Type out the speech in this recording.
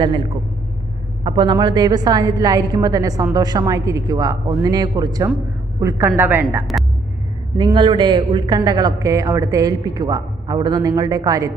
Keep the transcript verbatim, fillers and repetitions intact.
നിലനിൽക്കും. അപ്പോൾ നമ്മൾ ദൈവസാന്നിധ്യത്തിലായിരിക്കുമ്പോൾ തന്നെ സന്തോഷമായിട്ടിരിക്കുക. ഒന്നിനെക്കുറിച്ചും ഉത്കണ്ഠ വേണ്ട. നിങ്ങളുടെ ഉത്കണ്ഠകളൊക്കെ അവിടുത്തെ ഏൽപ്പിക്കുക. അവിടുന്ന് നിങ്ങളുടെ കാര്യത്തിൽ.